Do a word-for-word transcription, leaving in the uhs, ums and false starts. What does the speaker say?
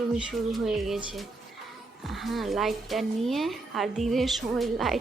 শুরু হয়ে গেছে। হ্যাঁ, লাইটটা নিয়ে আর দিনের সময় লাইট।